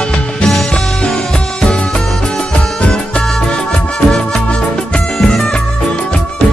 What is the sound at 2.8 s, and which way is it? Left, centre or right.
Music, left.